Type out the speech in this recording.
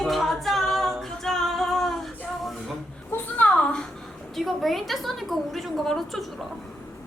가자, 가자. 코순아, 네가 메인 댄서니까 우리 좀 가르쳐주라.